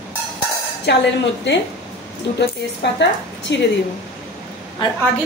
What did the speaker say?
চালের মধ্যে দুটো তেজপাতা ছিঁড়ে দিব। আর আগে।